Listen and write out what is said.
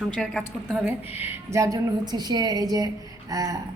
সংসারের কাজ করতে হবে, যার জন্য হচ্ছে সে এই যে।